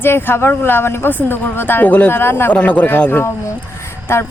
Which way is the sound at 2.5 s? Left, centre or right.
Left.